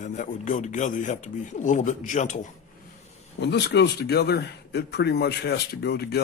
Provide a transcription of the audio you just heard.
And that would go together. You have to be a little bit gentle. When this goes together, it pretty much has to go together.